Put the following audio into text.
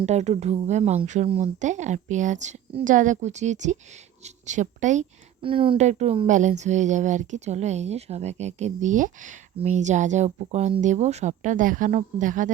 একটু ঢুকবে মাংসর মধ্যে, আর পেঁয়াজ যা যা কুচিয়েছি সবটাই মানে নুনটা একটু ব্যালেন্স হয়ে যাবে আর কি। চলো এই যে সব একে একে দিয়ে আমি যা যা উপকরণ দেবো সবটা দেখাতে।